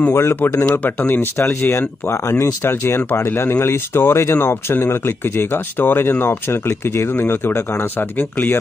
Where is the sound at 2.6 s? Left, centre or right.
Left.